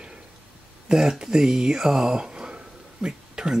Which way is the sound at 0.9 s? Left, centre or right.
Centre.